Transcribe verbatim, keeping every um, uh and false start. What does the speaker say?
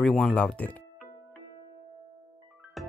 Everyone loved it.